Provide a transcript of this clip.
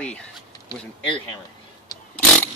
With an air hammer.